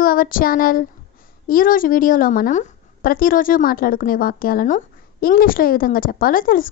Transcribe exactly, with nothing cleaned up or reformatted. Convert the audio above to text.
Our channel. ఈరోజు వీడియోలో మనం ప్రతిరోజు మాట్లాడుకునే వాక్యాలను ఇంగ్లీష్లో ఏ విధంగా చెప్పాలో తెలుసు.